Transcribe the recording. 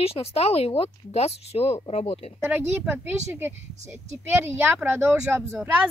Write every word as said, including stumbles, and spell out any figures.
Отлично встала, и вот газ, все работает. Дорогие подписчики, теперь я продолжу обзор. Раз.